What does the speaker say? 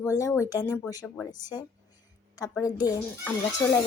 বলে ওইখানে বসে পড়েছে। তারপরে দেন আমরা চলে।